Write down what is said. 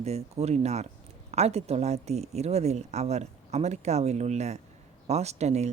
கூறினார். 1920இல் அவர் அமெரிக்காவிலுள்ள பாஸ்டனில்.